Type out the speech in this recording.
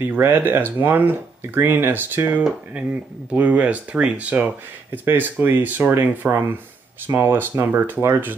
The red as 1, the green as 2, and blue as 3. So it's basically sorting from smallest number to largest